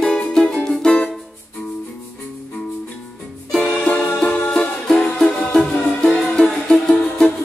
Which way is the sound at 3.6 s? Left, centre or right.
Centre.